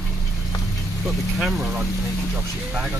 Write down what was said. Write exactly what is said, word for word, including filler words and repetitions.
Got the camera underneath Josh's bag. I